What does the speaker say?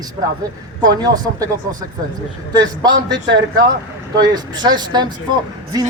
Sprawy, poniosą tego konsekwencje. To jest bandyterka, to jest przestępstwo.